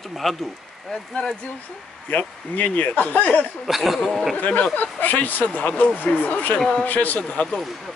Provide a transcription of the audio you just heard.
Году. Народился? Я, не, то, ого, to ja miał 600 годов był, 600 годов.